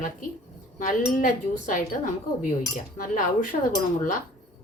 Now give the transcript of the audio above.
ഇളക്കി നല്ല ജ്യൂസായിട്ട് നമുക്ക് ഉപയോഗിക്കാം. നല്ല ഔഷധ ഗുണമുള്ള.